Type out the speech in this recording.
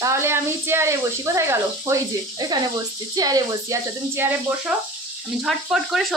তাহলে আমি চেয়ারে বসি। কোথায় গেল? ওই যে এখানে বসছি, চেয়ারে বসি। আচ্ছা তুমি চেয়ারে বসো, আমি ঝটপট করে।